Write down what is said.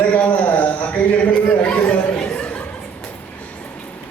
అక్కడికి చెప్పాడు.